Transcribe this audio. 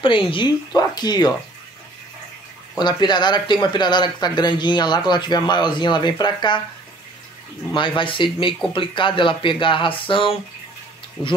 Prendi, tô aqui, ó. Quando a pirarara, tem uma pirarara que tá grandinha lá, quando ela tiver maiorzinha, ela vem pra cá. Mas vai ser meio complicado ela pegar a ração.